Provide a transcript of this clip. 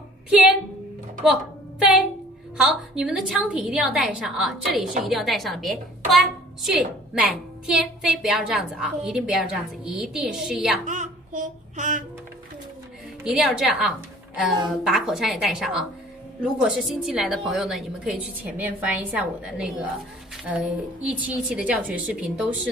天我飞。好，你们的腔体一定要带上啊，这里是一定要带上，别花絮满天飞，不要这样子啊，一定不要这样子，一定要这样啊，把口腔也带上啊。如果是新进来的朋友呢，你们可以去前面翻一下我的那个，一期一期的教学视频，都是。